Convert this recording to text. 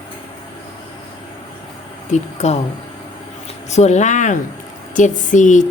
ติด 9 ส่วนล่าง 74